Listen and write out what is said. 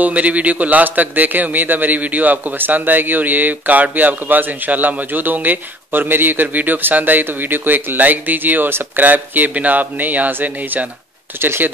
मेरी वीडियो को लास्ट तक देखें, उम्मीद है मेरी वीडियो आपको पसंद आएगी और ये कार्ड भी आपके पास इंशाल्लाह मौजूद होंगे। और मेरी अगर वीडियो पसंद आई तो वीडियो को एक लाइक दीजिए और सब्सक्राइब किए बिना आपने यहाँ से नहीं जाना। तो चलिए।